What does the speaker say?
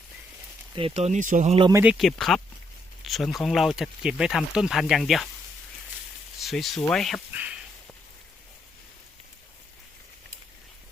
แต่ตอนนี้สวนของเราไม่ได้เก็บครับ สวนของเราจะเก็บไว้ทำต้นพันธุ์อย่างเดียว สวยๆครับ